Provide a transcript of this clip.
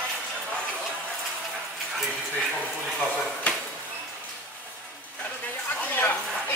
Deze twee van de ponyklasse.